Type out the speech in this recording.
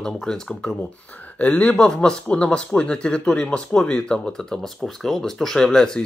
Украинском Крыму, либо в Москву, на Москве, на территории Московии, там вот эта Московская область, то, что является